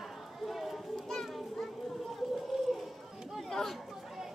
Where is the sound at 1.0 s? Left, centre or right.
Centre.